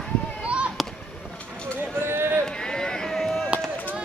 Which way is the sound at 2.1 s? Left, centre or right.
Right.